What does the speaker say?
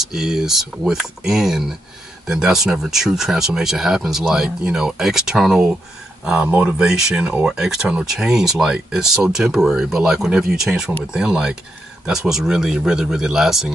Is within, then that's whenever true transformation happens. Like, you know, external motivation or external change, like, it's so temporary. But like whenever you change from within, like that's what's really, really, really lasting.